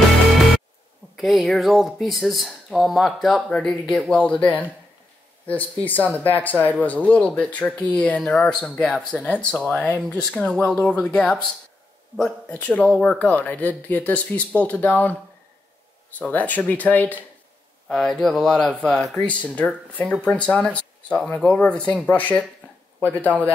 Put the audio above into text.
Okay, here's all the pieces, all mocked up, ready to get welded in. This piece on the backside was a little bit tricky and there are some gaps in it, so I'm just going to weld over the gaps, but it should all work out. I did get this piece bolted down, so that should be tight. I do have a lot of grease and dirt fingerprints on it, so I'm going to go over everything, brush it, wipe it down with